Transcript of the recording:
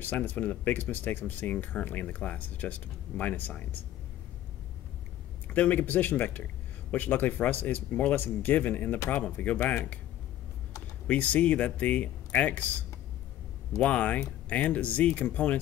Sign. That's one of the biggest mistakes I'm seeing currently in the class, is just minus signs. Then we make a position vector, which luckily for us is more or less given in the problem. If we go back, we see that the x, y, and z components